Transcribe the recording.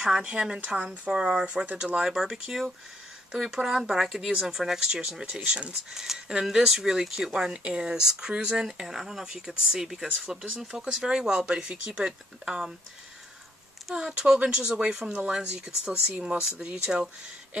Had him in time for our 4th of July barbecue that we put on, but I could use them for next year's invitations. And then this really cute one is Cruisin', and I don't know if you could see because Flip doesn't focus very well, but if you keep it 12 inches away from the lens, you could still see most of the detail.